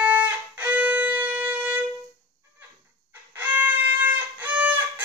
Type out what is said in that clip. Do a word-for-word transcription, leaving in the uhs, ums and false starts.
(no speech)